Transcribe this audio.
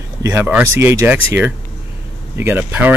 You have RCA jacks here. You got a power